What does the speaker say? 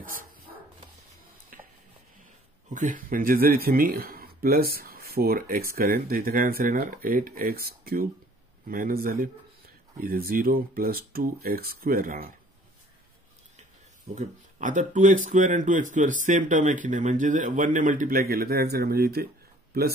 Okay, म्हणजे जर इथे मी plus four x करेन तर इथे काय आन्सर येणार? Eight x cube minus झाले, इथे zero plus two x square राहणार. ओके, आता to x square आणि two x square same term आहे की नाही? म्हणजे जर वनने मल्टिप्लाय केलं तर आन्सर म्हणजे इथे.